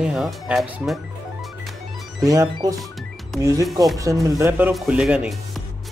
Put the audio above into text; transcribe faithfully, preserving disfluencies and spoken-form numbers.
यहाँ ऐप्स में, तो यहाँ आपको म्यूज़िक का ऑप्शन मिल रहा है पर वो खुलेगा नहीं।